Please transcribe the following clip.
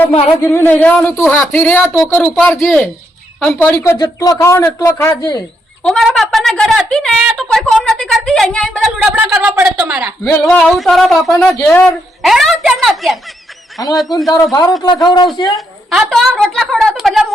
મારા ગીરવી નહીં રહેવાનું, તું હાથી રે, આ ટોકર ઉપાડજે. આમ પડીકો જેટલો ખાવો ને એટલો ખાજે. હું મારા બાપાના ઘરે હતી ને તો કોઈ કોમ નથી કરતી. અહીંયા આવીને બધા લુડાબડા કરવા પડે તમારા. મેલવા આવું તારા બાપાના ઘેર. હેડો અત્યાર ના અત્યાર. અને એકુન તારો ભાર રોટલા ખવડાવશે. હા, તો રોટલા ખવડાવ તો બદલે.